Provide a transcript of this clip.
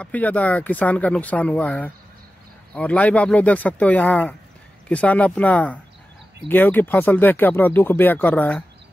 काफ़ी ज़्यादा किसान का नुकसान हुआ है और लाइव आप लोग देख सकते हो, यहाँ किसान अपना गेहूं की फसल देख के अपना दुख बयां कर रहा है।